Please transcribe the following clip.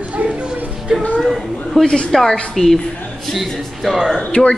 Who's a star, Steve? She's a star. George.